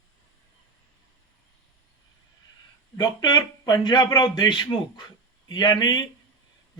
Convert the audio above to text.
Doctor Panjabrao Deshmukh यांनी.